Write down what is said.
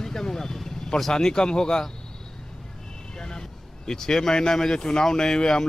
परेशानी कम होगा। ये 6 महीना में जो चुनाव नहीं हुए, हम।